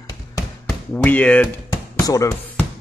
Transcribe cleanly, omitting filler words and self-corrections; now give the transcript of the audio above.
Weird sort of